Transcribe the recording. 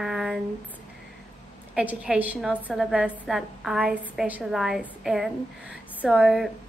And educational syllabus that I specialize in. So